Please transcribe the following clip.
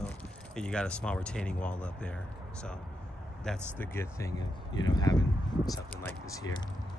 And you got a small retaining wall up there. So that's the good thing of, you know, having something like this here.